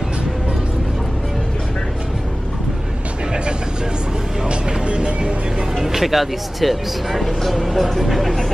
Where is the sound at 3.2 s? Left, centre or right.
Right.